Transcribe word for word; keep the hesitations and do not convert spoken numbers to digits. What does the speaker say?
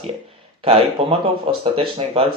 Kai pomagał w ostatecznej walce.